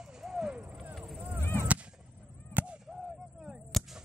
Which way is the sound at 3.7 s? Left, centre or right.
Centre.